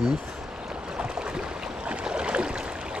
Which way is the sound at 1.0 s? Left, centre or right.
Centre.